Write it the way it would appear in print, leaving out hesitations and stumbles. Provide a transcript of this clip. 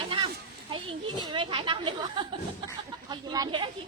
น้ำให้อิงที่นี่ไว้ขายน้ำเลยวะ เขาอยู่บ้านเฮ็ดได้ที่